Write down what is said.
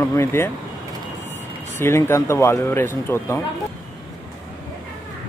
ఇది సీలింగ్ అంతా wall paper వేసి చూద్దాం.